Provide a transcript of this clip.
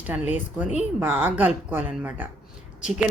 అందులో వేసుకొని బాగా కలుపుకోవాలన్నమాట. చికెన్.